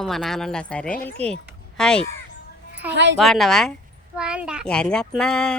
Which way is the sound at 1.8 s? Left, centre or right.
Centre.